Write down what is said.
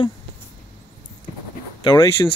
Donations.